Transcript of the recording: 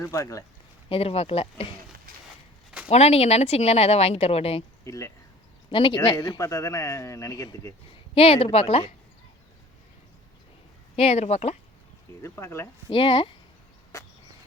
எதிர்பார்க்கல. எதிர்பார்க்கல. ஒன்றா நீங்கள் நினச்சிங்களா நான் எதாவது வாங்கி தருவேன்னு? இல்லை. நினைக்க எதிர்பார்த்தா தானே நினைக்கிறதுக்கு. ஏன் எதிர்பார்க்கல? ஏன் எதிர்பார்க்கல? எதிர்பார்க்கல. ஏன்?